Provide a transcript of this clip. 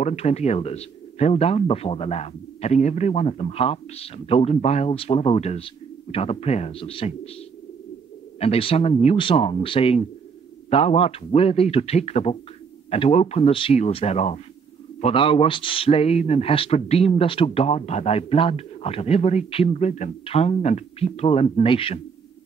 And 20 elders fell down before the Lamb, having every one of them harps and golden vials full of odours, which are the prayers of saints. And they sung a new song, saying, Thou art worthy to take the book, and to open the seals thereof. For thou wast slain, and hast redeemed us to God by thy blood out of every kindred and tongue and people and nation.